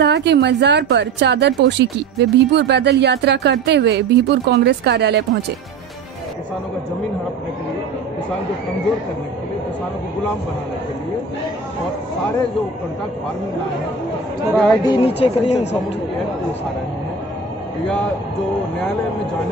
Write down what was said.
शाह के मजार पर चादर पोशी की। वे बिहपुर पैदल यात्रा करते हुए बिहपुर कांग्रेस कार्यालय पहुंचे। किसानों का जमीन हड़पने के लिए, किसान को कमजोर करने के लिए, किसानों को गुलाम बनाने के लिए और सारे जो कॉन्ट्रैक्ट फार्मिंग लाए हैं, थोड़ा आईडी नीचे करिए सब। एक्ट उठा रहे हैं या जो न्यायालय में जाने।